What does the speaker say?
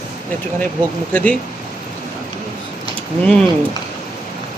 একটুখানি ভোগ মুখে দিই। হুম।